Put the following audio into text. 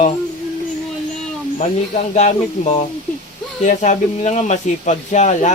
Hindi ko alam. Manika ang gamit mo. Sinasabi mo na nga masipag siya.